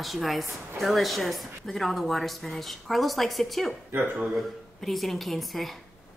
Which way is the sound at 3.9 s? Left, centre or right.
Right.